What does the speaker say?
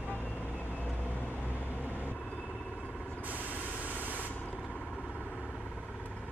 (no speech)